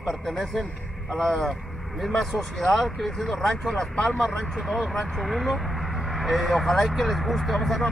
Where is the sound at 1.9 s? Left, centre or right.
Centre.